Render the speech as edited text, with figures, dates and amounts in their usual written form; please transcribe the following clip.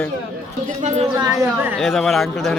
এই যে আমার আঙ্কেল দেখেন।